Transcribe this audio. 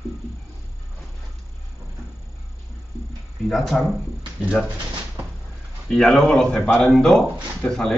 Y ya está, ¿no? Y ya está. Y ya luego lo separa en dos, te sale.